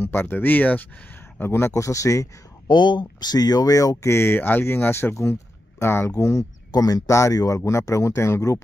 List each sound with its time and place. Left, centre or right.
0.0 s speech: left
1.4 s speech: left
1.7 s speech: left
3.3 s speech: left
5.1 s speech: left
6.1 s speech: left